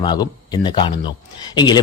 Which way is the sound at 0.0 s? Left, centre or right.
Centre.